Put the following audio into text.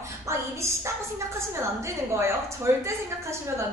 막 입이 시다고 생각하시면 안 되는 거예요. 절대 생각하시면 안